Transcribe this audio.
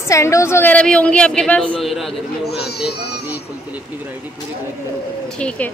Sandoz वगैरह भी होंगी आपके पास? वगैरह गर्मियों में आते हैं, अभी फुल स्लीव की वैरायटी पूरी कलेक्शन। ठीक है।